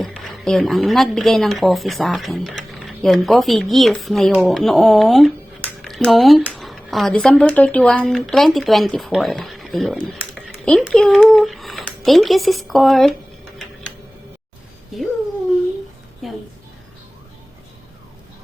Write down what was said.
Ayun, ang nagbigay ng coffee sa akin. Yun, coffee gift ngayon, noong December 31, 2024. Ayun. Thank you. Thank you, Sis Court. Yun. Yun.